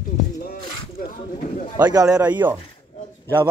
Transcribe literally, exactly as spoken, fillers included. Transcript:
Olha, galera aí, ó. Já vai.